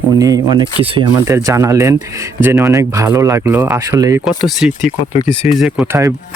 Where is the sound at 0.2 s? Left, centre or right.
Centre.